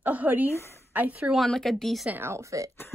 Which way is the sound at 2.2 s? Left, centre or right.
Right.